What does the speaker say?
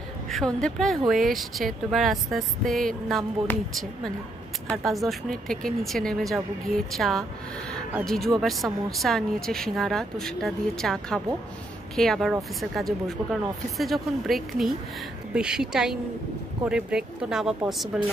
সন্ধে প্রায় হয়ে এসছে, তো এবার আস্তে আস্তে নামবো নিচে, মানে আর 5-10 মিনিট থেকে নিচে নেমে যাব, গিয়ে চা, জিজু আবার সামোসা আনিয়েছে, সিঙ্গারা, তো সেটা দিয়ে চা খাবো, খেয়ে আবার অফিসের কাজে বসবো। কারণ অফিসে যখন ব্রেক নিই বেশি টাইম করে ব্রেক তো নেওয়া পসিবল।